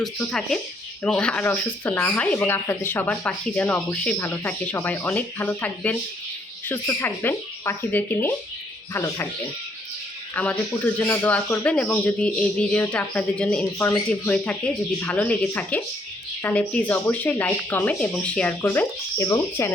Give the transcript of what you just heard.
সুস্থ থাকে এবং আর অসুস্থ না হয় এবং আপনাদের সবার পাখি যেন অবশ্যই ভালো থাকে। সবাই অনেক ভালো থাকবেন, সুস্থ থাকবেন, পাখিদেরকে নিয়ে ভালো থাকবেন। আমাদের পুটুর জন্য দোয়া করবেন এবং যদি এই ভিডিওটা আপনাদের জন্য ইনফরমেটিভ হয়ে থাকে, যদি ভালো লেগে থাকে, তাহলে প্লিজ অবশ্যই লাইক, কমেন্ট এবং শেয়ার করবেন এবং চ্যানেল।